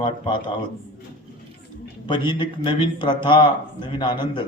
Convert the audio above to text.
वाट पाहत आहोत. पण ही एक नवीन प्रथा, नवीन आनंद.